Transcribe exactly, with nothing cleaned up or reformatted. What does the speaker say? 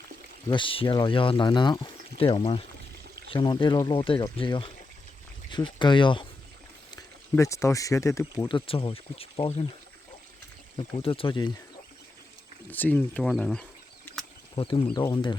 Vừa xía là do này nó để mà xong nó để lo lo để rồi gì chút cơ do bây giờ tao xía để tôi bù tôi cho cũng chỉ bao thế này, bù tôi cho gì xin cho này nó có tôi muốn đâu vấn đề.